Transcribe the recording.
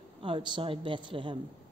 outside Bethlehem.